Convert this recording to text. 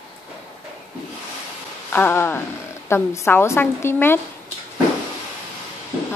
Tầm 6 cm.